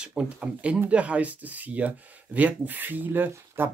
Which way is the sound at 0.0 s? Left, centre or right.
Right.